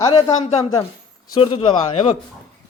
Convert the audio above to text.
अरे थांब थांब थांब, सोडतो तुला बाळा. हे बघ.